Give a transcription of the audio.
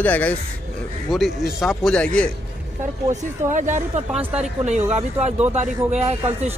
जाएगा इस गोरी साफ हो जाएगी? सर कोशिश तो है जारी, पर 5 तारीख को नहीं होगा। अभी तो आज 2 तारीख हो गया है, कल से।